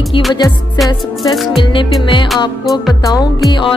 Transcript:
की वजह सक्सेस मिलने पे मैं आपको बताऊंगी। और।